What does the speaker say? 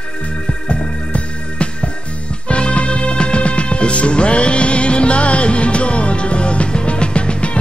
It's a rainy night in Georgia.